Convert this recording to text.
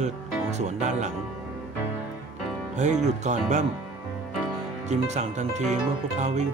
ดของสวนด้านหลัง เฮ้ย หยุดก่อนเบิ้ม จิมสั่งทันทีเมื่อพวกเขาวิ่ง